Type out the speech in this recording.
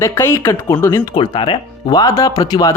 ಕೈ ಕಟ್ಕೊಂಡು ನಿಂತ್ಕೊಳ್ತಾರೆ. ವಾದ ಪ್ರತಿವಾದ.